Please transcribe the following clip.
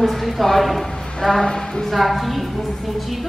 Escritório para usar aqui nesse sentido.